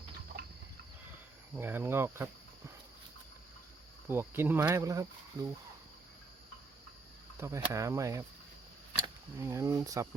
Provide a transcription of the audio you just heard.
งานงอกครับปวกกินไม้ไปแล้วครับ ดู ต้องไปหาใหม่ครับ ไม่งั้นสับ